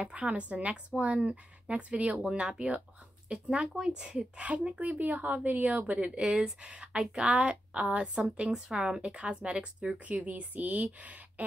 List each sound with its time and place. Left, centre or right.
0.0 s a woman's voice: right
2.2 s a woman's voice: centre
4.5 s a woman's voice: right